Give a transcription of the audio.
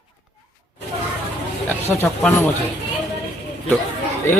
156 বছর। তো। এই।